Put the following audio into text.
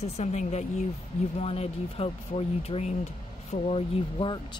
This is something that you've wanted, you've hoped for, you dreamed for, you've worked.